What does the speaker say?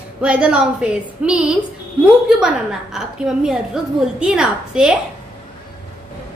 Why the long face means मुंह क्यों बनाना? आपकी मम्मी हर रोज बोलती है ना आपसे।